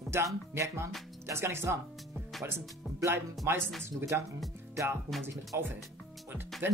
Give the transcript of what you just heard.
Und dann merkt man, da ist gar nichts dran. Weil es sind und bleiben meistens nur Gedanken da, wo man sich mit aufhält. Und wenn